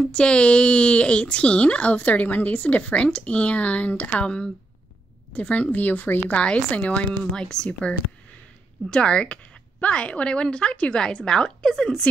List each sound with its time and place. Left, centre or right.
0.0 s speech: centre; by 6.3 s left
6.3 s a woman's voice: centre
8.9 s a woman's voice: centre